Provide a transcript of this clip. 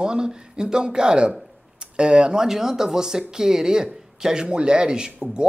Então, cara, não adianta você querer que as mulheres